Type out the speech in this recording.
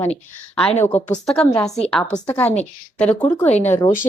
అని ఆయన ఒక పుస్తకం రాసి ఆ పుస్తకాన్ని తన కొడుకు అయిన రోషన్.